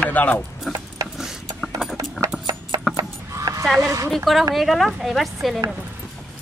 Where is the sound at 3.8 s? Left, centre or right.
Right.